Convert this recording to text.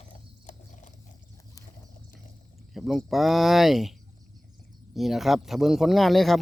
เก็บลงไป นี่นะครับ ถ้าเบิ่งผลงานเลยครับ